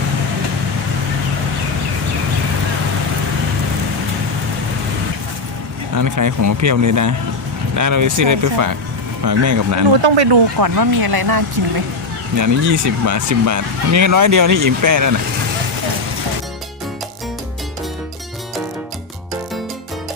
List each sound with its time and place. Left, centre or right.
6.0 s speech: right
10.0 s speech: right
10.6 s speech: right
12.4 s speech: right